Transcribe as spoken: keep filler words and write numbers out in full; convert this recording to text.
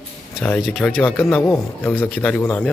자, 이제 결제가 끝나고 여기서 기다리고 나면.